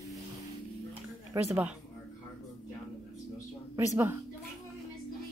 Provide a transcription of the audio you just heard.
Where's the ball? Where's the ball?